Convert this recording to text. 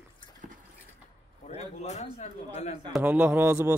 Bular ham baland. Alloh rozi bo'lsin.